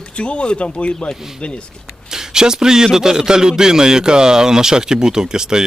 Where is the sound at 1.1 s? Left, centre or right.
Centre.